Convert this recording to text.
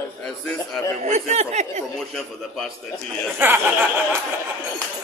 And since I've been waiting for promotion for the past 30 years.